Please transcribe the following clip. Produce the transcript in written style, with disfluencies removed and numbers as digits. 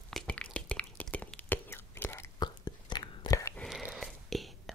Ditemi, ditemi, ditemi che io vi leggo sempre e.